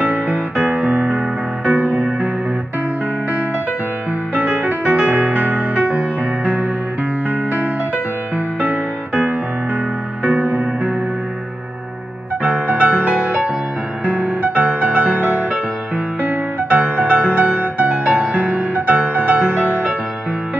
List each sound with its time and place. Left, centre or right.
0.0 s music: right
4.3 s music: right
8.5 s music: right
10.3 s music: right
12.4 s music: right
17.0 s music: right